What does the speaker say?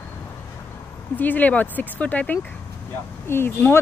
He's easily about 6 foot, I think. Yeah. He's more.